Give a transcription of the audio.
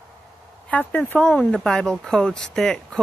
Have been following the Bible quotes that